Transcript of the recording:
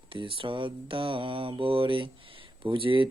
Sroddha bhore. Pujit.